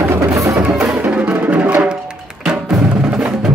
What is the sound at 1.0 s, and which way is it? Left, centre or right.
Music, right.